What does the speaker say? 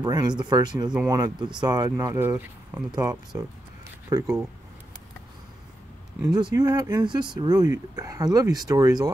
Brand is the first, the one at the side, not on the top. So pretty cool. And just you have, and it's just really, I love these stories. A lot.